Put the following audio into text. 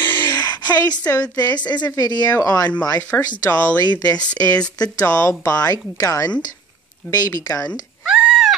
Hey, so this is a video on my first dolly. This is the doll by Gund, Baby Gund.